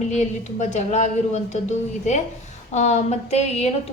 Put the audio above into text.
ಫ್ಯಾಮಿಲಿಯಲ್ಲಿ ತುಂಬ ಜಗಳ ಆಗಿರುವಂಥದ್ದು ಇದೆ. ಮತ್ತು ಏನೋ.